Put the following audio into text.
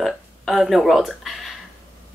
Of No Worlds.